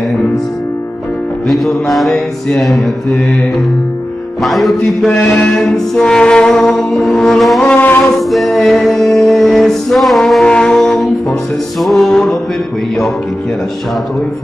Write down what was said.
Ritornare insieme a te, ma io ti penso lo stesso, forse solo per quegli occhi che hai lasciato in.